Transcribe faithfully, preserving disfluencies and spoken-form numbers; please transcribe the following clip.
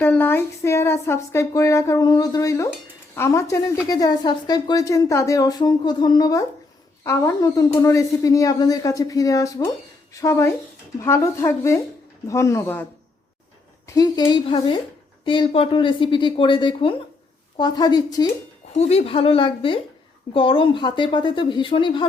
Like, share আর subscribe করে রাখার অনুরোধ রইল। আমার চ্যানেলটিকে যারা সাবস্ক্রাইব করেছেন তাদের অসংখ্য ধন্যবাদ। আবার নতুন কোনো রেসিপি নিয়ে আপনাদের কাছে ফিরে আসব। সবাই ভালো থাকবেন, ধন্যবাদ। ঠিক এইভাবে তেল পটল রেসিপিটি করে দেখুন, কথা দিচ্ছি খুবই ভালো লাগবে। গরম ভাতের পাতে তো ভীষণই ভালো।